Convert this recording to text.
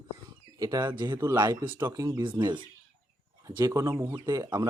এটা যেহেতু life stocking business, যে কোনো মুহূর্তে আমরা।